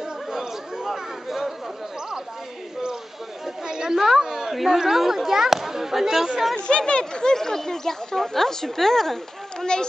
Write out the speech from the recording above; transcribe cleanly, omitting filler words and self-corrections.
Maman, oui, maman, regarde, on a échangé des trucs contre le garçon. Ah, super. On a